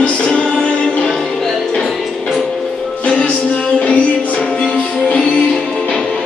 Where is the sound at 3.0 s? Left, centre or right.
Left.